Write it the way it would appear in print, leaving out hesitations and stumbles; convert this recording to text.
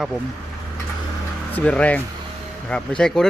ครับผม11แรง นะครับไม่ใช่โกลเด้น